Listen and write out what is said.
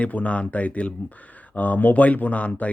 पुन्हा आणता येतील, मोबाईल पुन्हा आणता.